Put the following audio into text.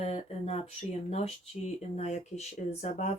Na przyjemności, na jakieś zabawy.